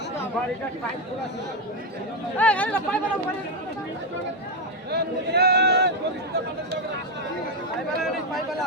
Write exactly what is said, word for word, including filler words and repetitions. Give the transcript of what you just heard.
এই।